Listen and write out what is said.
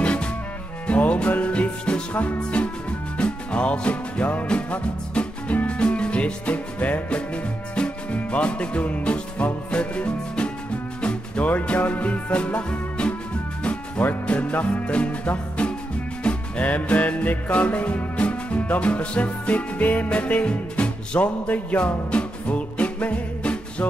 O mijn liefste schat, als ik jou niet had, wist ik werkelijk niet wat ik doen moest van verdriet. Door jouw lieve lach wordt de nacht een dag en ben ik alleen, dan besef ik weer meteen, zonder jou voel ik mij zo.